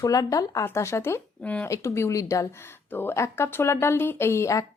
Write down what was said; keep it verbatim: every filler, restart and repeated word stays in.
ছোলার ডাল আর তার সাথে একটু বিউলির ডাল। তো এক কাপ ছোলার ডাল নিই, এই এক।